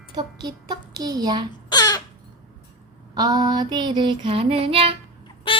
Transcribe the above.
토끼 토끼야, 어디를 가느냐?